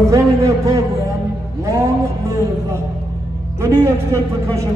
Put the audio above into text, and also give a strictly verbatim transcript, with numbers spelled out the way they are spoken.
Performing their program, Long Live the New York State Percussion.